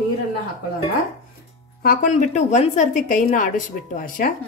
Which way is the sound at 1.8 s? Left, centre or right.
Left.